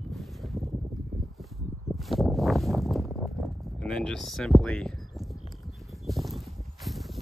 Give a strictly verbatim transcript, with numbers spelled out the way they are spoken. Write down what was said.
And then just simply